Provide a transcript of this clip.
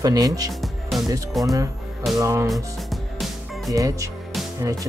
An inch from this corner along the edge, and I